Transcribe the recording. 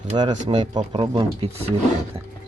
Зараз ми попробуємо підсвітити.